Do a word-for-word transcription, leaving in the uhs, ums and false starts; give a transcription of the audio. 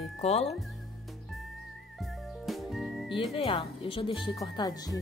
Cola e E V A. Eu já deixei cortadinho.